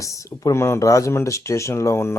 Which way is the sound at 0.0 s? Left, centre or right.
Left.